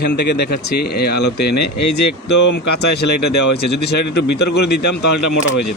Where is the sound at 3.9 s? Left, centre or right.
Left.